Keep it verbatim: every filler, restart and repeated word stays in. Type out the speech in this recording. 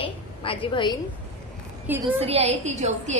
माझी बहीण ही दुसरी आहे, ती जेवती.